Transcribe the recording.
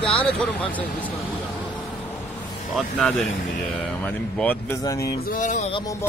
دهن تو رو می‌خوایم سرویس کنیم. باد نداریم دیگه، اومدیم باد بزنیم. ببرم عقب.